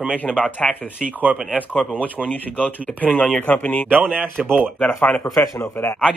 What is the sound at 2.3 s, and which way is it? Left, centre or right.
Speech, left.